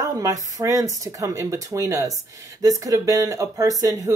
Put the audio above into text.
My friends to come in between us. This could have been a person who